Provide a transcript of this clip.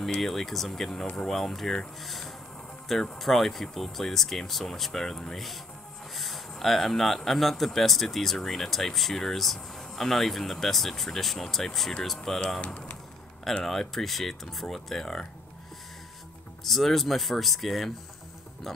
Immediately, because I'm getting overwhelmed here. There are probably people who play this game so much better than me. I'm not the best at these arena type shooters. I'm not even the best at traditional type shooters, but I don't know, I appreciate them for what they are. So there's my first game. Not